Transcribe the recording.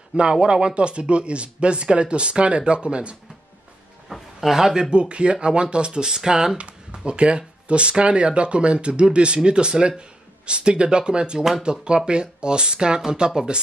Now, what I want us to do is basically to scan a document. I have a book here I want us to scan, okay? To scan your document, to do this, you need to select, stick the document you want to copy or scan on top of the